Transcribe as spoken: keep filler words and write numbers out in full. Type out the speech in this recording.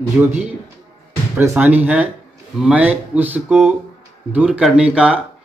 जो भी परेशानी है मैं उसको दूर करने का।